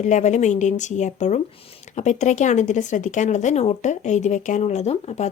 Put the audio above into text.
Level maintain ചെയ്യുക എപ്പോഴും. അപ്പോൾ ഇത്രയൊക്കെയാണ് ഇതിൽ ശ്രദ്ധിക്കാനുള്ളത്, നോട്ട് എഴുതി വെക്കാനുള്ളതും. അപ്പോൾ.